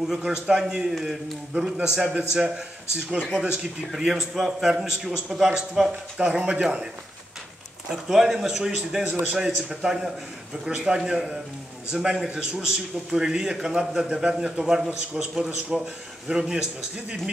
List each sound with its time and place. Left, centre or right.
0.0 s a man's voice: centre
7.9 s a man's voice: centre